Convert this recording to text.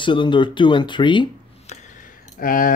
Cylinder 2 and 3.